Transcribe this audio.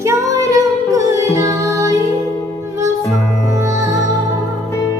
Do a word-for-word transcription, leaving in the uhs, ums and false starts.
क्या रंग लाई वफा।